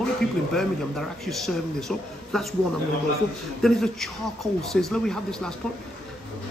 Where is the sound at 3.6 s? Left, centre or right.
Centre.